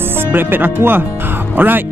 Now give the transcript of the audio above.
Brake pad aku lah. Alright.